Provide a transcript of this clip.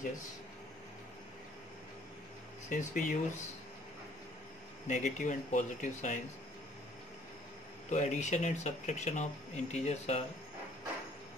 Yes. Since we use negative and positive signs, so addition and subtraction of integers are